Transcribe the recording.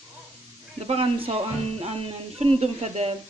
دابا غنفندهم في هذا.